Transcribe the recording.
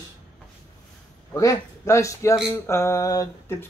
Oke guys, sekian tips.